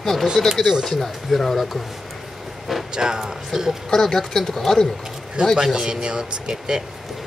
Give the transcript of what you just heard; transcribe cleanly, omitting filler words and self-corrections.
まあドスだけで落ちないゼラオラ君。じゃあこっから逆転とかあるのか。フーパにエネをつけて。